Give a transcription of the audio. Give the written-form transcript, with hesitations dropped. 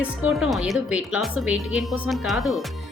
తీసుకోవటం ఏదో weight loss, weight gain కోసం అని కాదు.